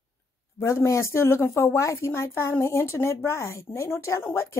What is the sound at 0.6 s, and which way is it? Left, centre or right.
A woman's voice, left.